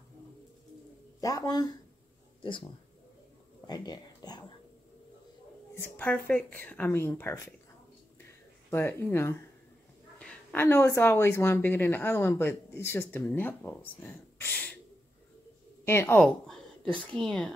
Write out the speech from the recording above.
That one, this one, right there, that one. It's perfect. I mean, perfect. But, you know, I know it's always one bigger than the other one, but it's just the nipples, man. And, oh, the skin.